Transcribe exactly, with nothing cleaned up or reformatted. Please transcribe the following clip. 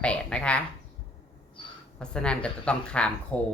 แปดนะคะ เพราะฉะนั้นก็จะต้องข้ามโข